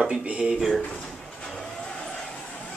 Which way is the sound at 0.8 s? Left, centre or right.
Centre.